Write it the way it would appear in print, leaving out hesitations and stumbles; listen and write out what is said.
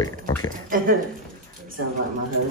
Okay. Sounds like my husband.